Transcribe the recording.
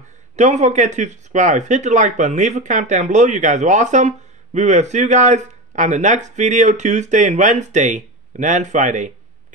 Don't forget to subscribe, hit the like button, leave a comment down below. You guys are awesome. We will see you guys on the next video Tuesday and Wednesday, and then Friday.